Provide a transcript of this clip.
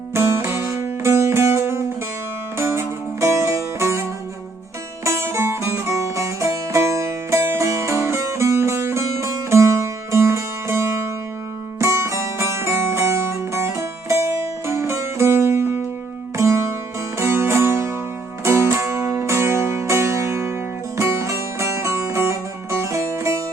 (no speech)